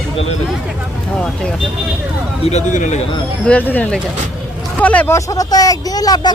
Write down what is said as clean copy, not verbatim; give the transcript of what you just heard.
হ্যাঁ, ঠিক আছে। দুইটা দুদিনের লেগে না? দুইটা দুদিনের লেগে। বলে বছর তো একদিনে লাভটা।